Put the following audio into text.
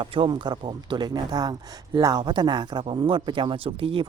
ชมครับผมตัวเลขแนวทางลาวพัฒนาครับผมงวดประจำวันศุกร์ที่